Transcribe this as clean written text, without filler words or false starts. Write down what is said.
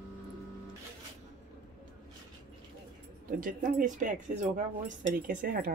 तो जितना भी इस पर एक्सेस होगा वो इस तरीके से हटा।